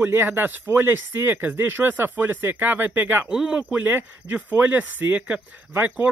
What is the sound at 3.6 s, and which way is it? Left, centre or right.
Speech, right.